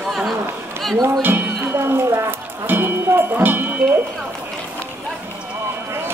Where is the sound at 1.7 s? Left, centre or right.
Right.